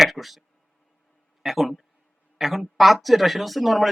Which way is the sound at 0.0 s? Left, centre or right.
Centre.